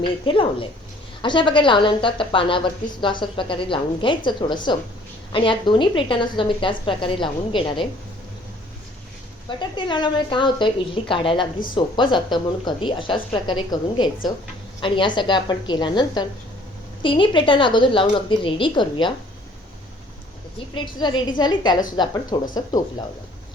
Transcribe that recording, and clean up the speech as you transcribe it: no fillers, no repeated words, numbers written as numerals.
मी इथे लावलं आहे. अशा प्रकारे लावल्यानंतर त्या पानावरती सुद्धा अशाच प्रकारे लावून घ्यायचं थोडंसं. आणि या दोन्ही प्लेटांना सुद्धा मी त्याच प्रकारे लावून घेणार आहे. बटर तेल लावल्यामुळे काय होतं, इडली काढायला अगदी सोपं जातं, म्हणून कधी अशाच प्रकारे करून घ्यायचं. आणि या सगळं आपण केल्यानंतर तिन्ही प्लेटांना अगोदर लावून अगदी रेडी करूया. ही प्लेटसुद्धा रेडी झाली, त्यालासुद्धा आपण थोडंसं तूप लावलं.